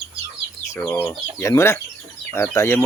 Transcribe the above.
So, yan muna. At yan.